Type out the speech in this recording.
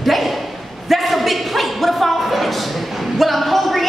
Damn, that's a big plate. What if I don't finish? Well, I'm hungry.